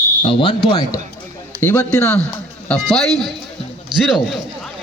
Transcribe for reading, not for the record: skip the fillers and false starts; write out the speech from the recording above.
1 point. ಇವತ್ತಿನ 5-0.